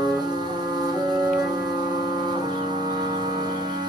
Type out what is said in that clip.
(no speech)